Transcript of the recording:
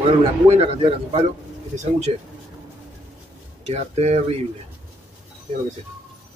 Ponerle una buena cantidad de cantimpalo. Este sándwich queda terrible. Mira lo que es esto.